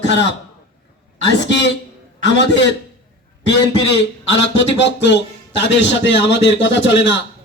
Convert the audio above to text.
খারাপ। আজকে আমাদের বিএনপির আর এক প্রতিপক্ষ, তাদের সাথে আমাদের কথা চলে না।